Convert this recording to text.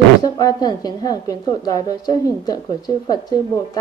Dùng sức oai thần khiến hàng quyến thuộc đó đối trước hình tượng của chư Phật, chư Bồ Tát.